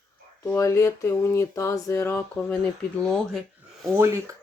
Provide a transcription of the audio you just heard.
Туалети, унітази, раковини, підлоги, Олік.